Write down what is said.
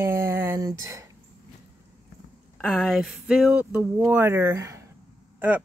And I filled the water up.